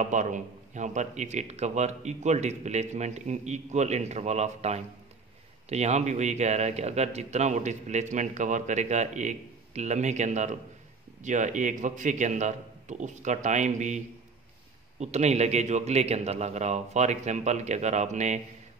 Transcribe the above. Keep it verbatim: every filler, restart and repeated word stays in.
बराबर हों। यहाँ पर if it cover equal displacement in equal interval of time, तो यहाँ भी वही कह रहा है कि अगर जितना वो डिस्प्लेसमेंट कवर करेगा एक लम्हे के अंदर या एक वक्फे के अंदर, तो उसका टाइम भी उतना ही लगे जो अगले के अंदर लग रहा हो। फॉर एग्जांपल कि अगर आपने।